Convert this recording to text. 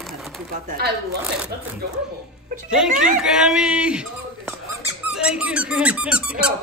You got that. I love it. That's adorable. Thank you, Grammy. Thank you, Grammy.